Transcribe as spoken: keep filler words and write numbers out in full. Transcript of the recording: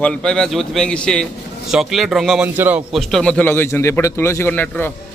ଭଲ ପାଇବା, ଯେଉଁଥିପାଇଁ କି ସେ ଚକୋଲେଟ୍ ରଙ୍ଗମଞ୍ଚର ପୋଷ୍ଟର ମଧ୍ୟ ଲଗାଇଛନ୍ତି। ଏପଟେ ତୁଳସୀ ଗଣନାଟ୍ୟର।